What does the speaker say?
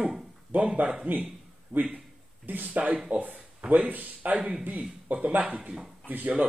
Bombard me with this type of waves, I will be automatically, physiologically.